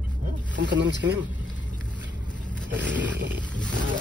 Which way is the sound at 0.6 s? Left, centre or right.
Right.